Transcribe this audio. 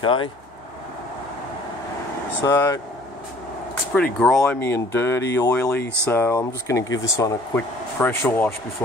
Okay, so it's pretty grimy and dirty, oily, so I'm just going to give this one a quick pressure wash before.